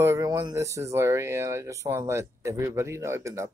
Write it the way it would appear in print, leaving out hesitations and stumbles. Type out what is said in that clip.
Hello everyone, this is Larry, and I just want to let everybody know I've been up.